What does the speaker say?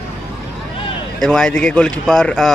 এবং এদিকে গোলকিপার।